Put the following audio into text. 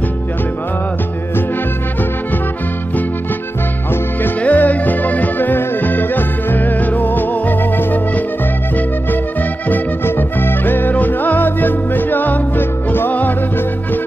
Me mate, aunque tengo mi pecho de acero, pero nadie me llame cobarde.